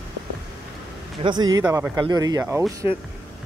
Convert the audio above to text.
Esa sillita para pescar de orilla. Oh shit.